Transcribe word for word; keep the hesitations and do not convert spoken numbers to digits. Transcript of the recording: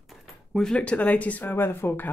We've looked at the latest weather forecast.